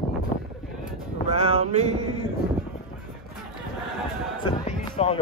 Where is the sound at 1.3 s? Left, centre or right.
Centre.